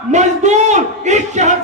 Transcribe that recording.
मजदूर इस शहर।